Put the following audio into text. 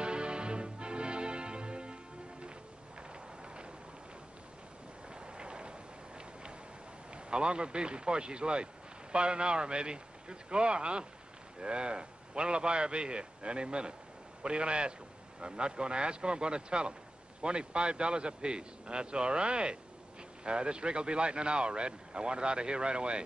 How long will it be before she's late? About an hour, maybe. Good score, huh? Yeah. When will the buyer be here? Any minute. What are you going to ask him? I'm not going to ask him. I'm going to tell him. $25 a piece. That's all right. This rig will be light in an hour, Red. I want it out of here right away.